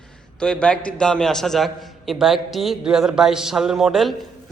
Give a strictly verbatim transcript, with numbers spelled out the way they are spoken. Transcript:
তো এই বাইকটির দামে আসা যাক। এই বাইকটি দুই হাজার বাইশ সালের মডেল।